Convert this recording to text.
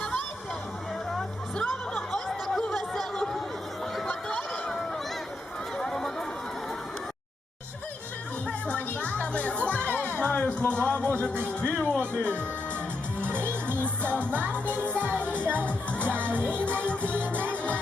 Давайте зробимо ось таку веселу гру. Ви готові? Швидше рухаємо ніжками. Уперед! Знає слова, може підспівувати. Лісова зайшов, ялиноньки.